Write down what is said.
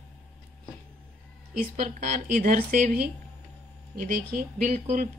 इस प्रकार इधर से भी ये देखिए बिल्कुल।